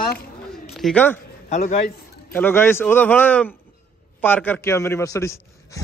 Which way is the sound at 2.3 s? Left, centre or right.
Centre.